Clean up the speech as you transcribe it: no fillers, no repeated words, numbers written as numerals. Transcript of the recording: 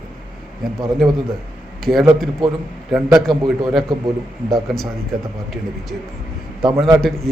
ഞാൻ പറഞ്ഞു വന്നത്, കേരളത്തിൽ പോലും രണ്ടക്കം പോയിട്ട് ഒരക്കം പോലും ഉണ്ടാക്കാൻ സാധിക്കാത്ത പാർട്ടിയാണ് BJP. തമിഴ്നാട്ടിൽ.